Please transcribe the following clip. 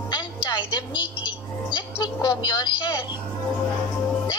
And tie them neatly. Let me comb your hair.